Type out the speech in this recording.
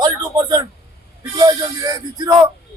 42% declaration మీరు ఏది ఇచ్చిరో.